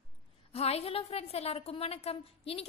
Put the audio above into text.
Hi hello friends, எல்லாருக்கும் வணக்கம். இன்னைக்கு